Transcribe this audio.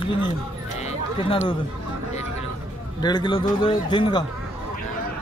भी नहीं है। कितना दूध है? 1.5 किलो। 1.5 किलो दूध है दिन का।